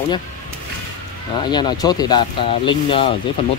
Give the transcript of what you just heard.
Nhé. Đó, anh em nào chốt thì đặt link ở dưới phần mô.